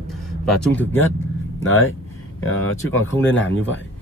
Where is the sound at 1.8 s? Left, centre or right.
Left.